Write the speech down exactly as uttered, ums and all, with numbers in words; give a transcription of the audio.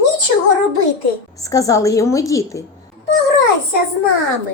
Нічого робити. Сказали йому діти. Пограйся з нами.